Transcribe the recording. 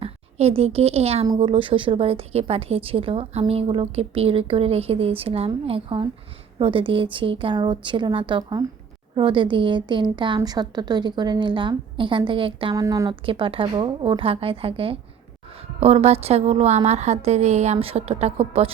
এদিকে এই আমগুলো শ্বশুরবাড়ি থেকে পাঠিয়েছিল, আমি এগুলোকে পিউরি করে রেখে দিয়েছিলাম। এখন রোদে দিয়েছি, কারণ রোদ ছিল না তখন। রোদে দিয়ে 3টা আম সত্ত্ব তৈরি করে নিলাম। এখান থেকে একটা আমার ননদকে পাঠাবো, ও ঢাকায় থাকে। ওর বাচ্চাগুলো আমার হাতের এই আমসত্ত্বটা খুব পছন্দ।